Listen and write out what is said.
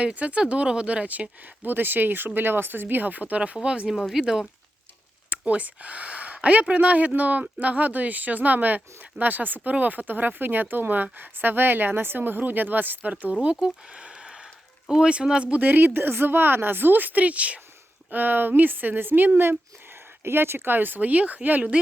Це дорого, до речі, буде ще й, щоб біля вас хтось бігав, фотографував, знімав відео. Ось. А я принагідно нагадую, що з нами наша суперова фотографиня Тома Савеля на 7 грудня 2024 року. Ось у нас буде різдвяна зустріч. Місце незмінне. Я чекаю своїх, я людина.